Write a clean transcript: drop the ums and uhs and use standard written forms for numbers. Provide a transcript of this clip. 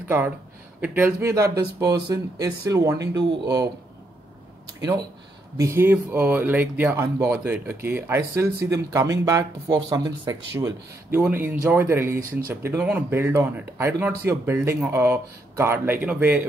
Card, it tells me that this person is still wanting to, you know, behave like they are unbothered. Okay, I still see them coming back for something sexual. They want to enjoy the relationship. They don't want to build on it. I do not see a building card like, you know, where